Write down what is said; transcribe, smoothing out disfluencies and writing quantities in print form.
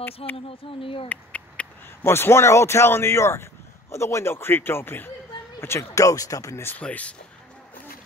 Most haunted hotel in New York. Most haunted hotel in New York. Oh, the window creaked open. Bunch of ghosts up in this place.